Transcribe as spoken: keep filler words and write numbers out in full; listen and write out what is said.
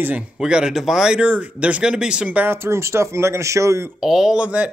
We got a divider. There's gonna be some bathroom stuff. I'm not gonna show you all of that.